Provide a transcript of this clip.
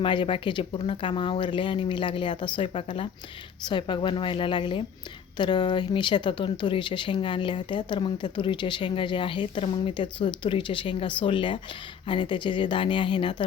माझे बाकीचे पूर्ण कामं आवरले आणि मी लागले आता स्वयंपाकाला, स्वयंपाक बनवायला लागले. तर मी शेतातून तुरीच्या शेंगा आणल्या होत्या. तर मग त्या तुरीच्या शेंगा ज्या आहेत, तर मग मी त्या तुरीच्या शेंगा सोलल्या आणि त्याचे जे दाणे आहे ना, तर.